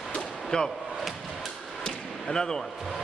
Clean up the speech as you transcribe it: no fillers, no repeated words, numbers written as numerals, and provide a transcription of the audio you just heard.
Go. Another one.